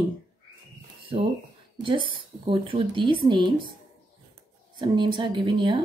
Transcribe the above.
So just go through these names. Some names are given here.